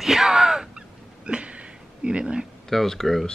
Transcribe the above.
You didn't there. That was gross.